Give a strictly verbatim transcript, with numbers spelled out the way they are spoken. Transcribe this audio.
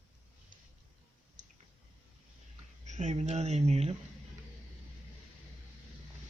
Şurayı bir daha lehimleyelim.